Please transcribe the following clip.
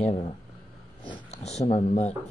Have a summer month.